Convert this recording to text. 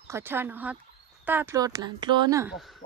Khó chơi nó hết ta lột là lô nè.